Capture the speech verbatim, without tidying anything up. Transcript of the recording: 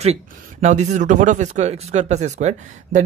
Trick. Now this is root over of square x square plus a square. That.